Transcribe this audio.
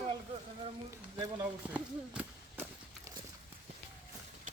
যাবো না অবশ্যই।